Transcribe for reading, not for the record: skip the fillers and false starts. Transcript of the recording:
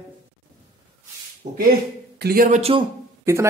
Okay, clear बच्चों? कितना?